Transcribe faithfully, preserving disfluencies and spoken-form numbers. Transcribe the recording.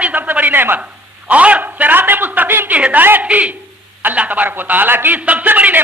सबसे बड़ी नेमत और सिरात मुस्तकीम की हिदायत ही अल्लाह तबारक व तआला की सबसे बड़ी नेमत।